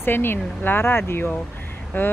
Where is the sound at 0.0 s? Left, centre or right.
Left.